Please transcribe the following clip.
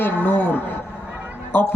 নূর।